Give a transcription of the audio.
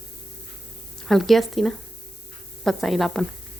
हलकी असती ना पचायला पण.